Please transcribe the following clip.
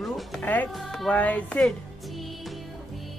X Y Z.